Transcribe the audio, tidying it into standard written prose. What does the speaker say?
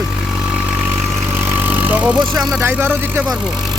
তো অবশ্যই আমরা ড্রাইভারও দিতে পারবো।